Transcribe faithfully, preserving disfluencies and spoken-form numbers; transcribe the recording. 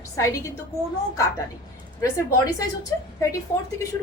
সাইডে কিন্তু কোনো কাটা নেই। ড্রেসের বডি সাইজ হচ্ছে থার্টি ফোর থেকে শুরু।